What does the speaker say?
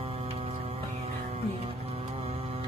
(no speech)